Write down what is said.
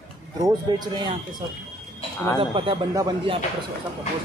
रोज बेच रहे हैं यहाँ पे सब, तो मतलब पता है बंदा बंदी यहाँ पे सब प्रपोज।